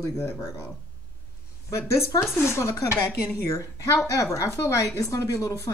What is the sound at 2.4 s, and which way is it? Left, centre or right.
Speech, left.